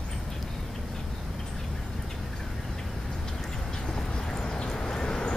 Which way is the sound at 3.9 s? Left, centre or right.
Centre.